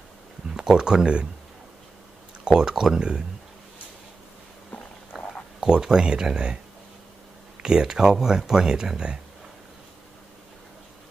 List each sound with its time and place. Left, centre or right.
0.6 s speech: centre
2.4 s speech: centre
5.1 s a sound: centre
5.7 s speech: centre
7.6 s speech: centre